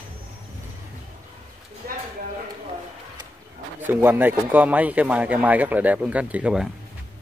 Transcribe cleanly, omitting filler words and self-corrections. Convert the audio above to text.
Xung quanh đây cũng có mấy cái mai rất là đẹp luôn các anh chị các bạn.